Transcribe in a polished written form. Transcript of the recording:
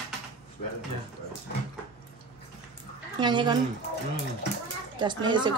Ngon vậy con. Jasmine is a